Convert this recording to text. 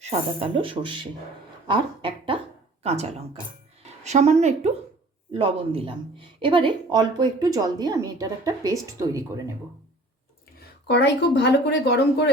সাদা কালো সর্ষে আর একটা কাঁচা লঙ্কা, সামান্য একটু লবণ দিলাম। এবারে অল্প একটু জল দিয়ে আমি এটার একটা পেস্ট তৈরি করে নেব। কড়াই খুব ভালো করে গরম করে।